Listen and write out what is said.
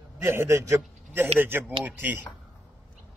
Dixda Jabuuti.